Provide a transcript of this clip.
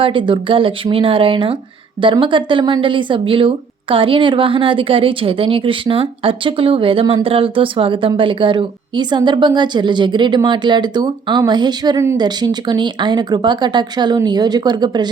దుర్గా లక్ష్మీనారాయణ, ధర్మకర్తల మండలి సభ్యులు, కార్యనిర్వహణాధికారి చైతన్యకృష్ణ, అర్చకులు వేద మంత్రాలతో స్వాగతం పలికారు. ఈ సందర్భంగా చిర్ల జగ్గిరెడ్డి మాట్లాడుతూ ఆ మహేశ్వరుని దర్శించుకుని ఆయన కృపా కటాక్షాలు నియోజకవర్గ ప్రజల